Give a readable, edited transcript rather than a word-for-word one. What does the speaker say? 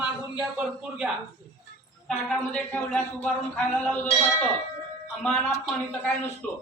मागून घ्या, भरपूर घ्या. ताटामध्ये ठेवल्यास उभारून खायला लावलं जातं. मान अपमान इथं काय नसतो.